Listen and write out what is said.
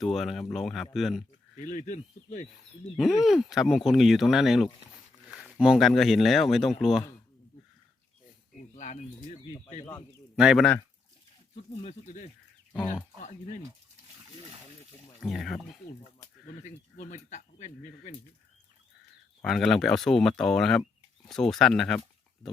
ตัวนะครับร้องหาเพื่อน ตีเลยตื้นสุดเลย ทรัพย์มงคลก็อยู่ตรงนั้นเองลูก มองกันก็เห็นแล้วไม่ต้องกลัว โอ้ลาหนึ่งพี่พี่ ไหนปะนะ สุดมุมเลยสุดเลย อ๋อ อ๋ออันนี้เลยนี่ เนี่ยครับ บนมาเซ็งบนมาตะพักเว้นมีพักเว้น ควานกำลังไปเอาโซ่มาต่อนะครับ โซ่สั้นนะครับ